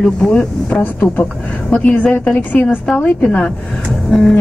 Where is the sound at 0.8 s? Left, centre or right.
Left.